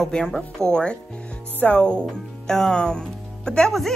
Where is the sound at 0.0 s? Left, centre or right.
Centre.